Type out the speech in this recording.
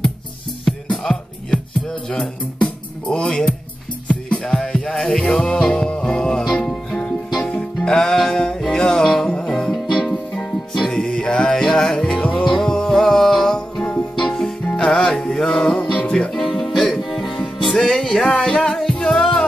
Send all of your children. Oh yeah. Say yeah, yeah, yo. Yeah, yo. Say yeah, yeah, oh. Yeah, yo. Hey. Say yeah, yeah, yo.